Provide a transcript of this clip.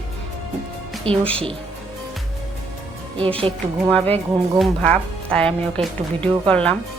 ইউসি ইউসি একটু ঘুমাবে, ঘুম ঘুম ভাব, তাই আমি ওকে একটু ভিডিও করলাম।